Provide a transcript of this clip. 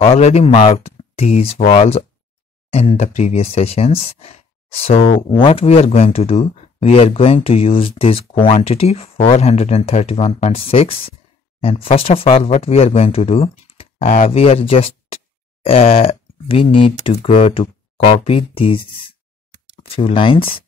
already marked these walls in the previous sessions. So what we are going to do, we are going to use this quantity 431.6, and first of all what we are going to do, we need to go to copy these few lines.